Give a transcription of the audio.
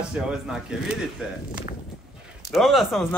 Ove znake, vidite? Dobro da sam.